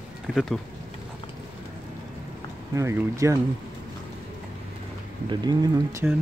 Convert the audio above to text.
Kita tuh. Ini lagi hujan. Udah dingin hujan.